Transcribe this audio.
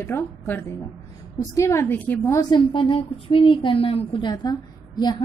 Draw कर देगा। उसके बाद देखिए बहुत सिंपल है, कुछ भी नहीं करना हमको ज़्यादा। यहाँ।